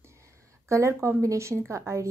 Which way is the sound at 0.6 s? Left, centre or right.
Right.